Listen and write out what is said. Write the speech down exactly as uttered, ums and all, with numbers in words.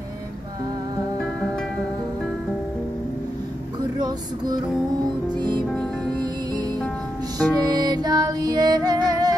Kroz grudi mi želja.